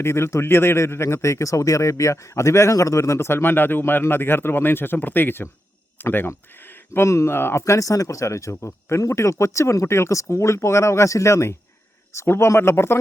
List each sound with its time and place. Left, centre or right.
0.0 s speech: left
7.6 s speech: left